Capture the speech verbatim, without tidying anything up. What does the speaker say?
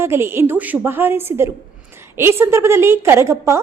ಆಗಲಿ ಎಂದು ಶುಭ ಹಾರೈಸಿದರು. ಈ ಸಂದರ್ಭದಲ್ಲಿ ಕರಗಪ್ಪ.